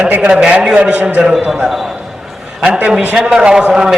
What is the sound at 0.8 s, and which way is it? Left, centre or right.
Speech, right.